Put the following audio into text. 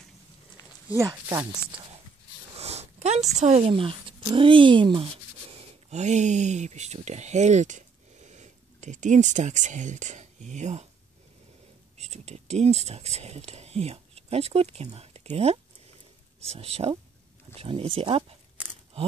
Ja, ganz toll. Ganz toll gemacht. Prima. Ui, bist du der Held. Der Dienstagsheld. Ja. Bist du der Dienstagsheld. Ja, ganz gut gemacht, gell? So, schau. Und schon ist sie ab.